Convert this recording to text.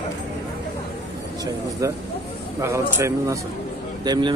Çayımız da bakalım çayımız nasıl? Demleme.